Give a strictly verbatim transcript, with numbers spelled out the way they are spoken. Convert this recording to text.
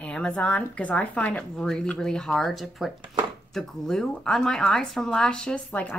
Amazon because I find it really, really hard to put the glue on my eyes from lashes. Like, I